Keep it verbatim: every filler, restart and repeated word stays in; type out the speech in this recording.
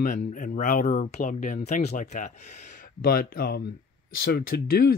and, and router plugged in, things like that. But um, so to do